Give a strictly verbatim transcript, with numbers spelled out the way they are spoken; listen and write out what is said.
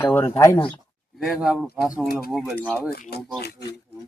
ઓર થાય ને. એટલે આપણું ભાષણ ઓલા મોબાઈલમાં આવે એટલે હું બહુ.